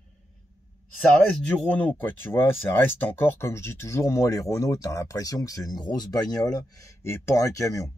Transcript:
Ça reste du Renault, quoi, tu vois. Ça reste encore, comme je dis toujours, moi, les Renault, t'as l'impression que c'est une grosse bagnole et pas un camion.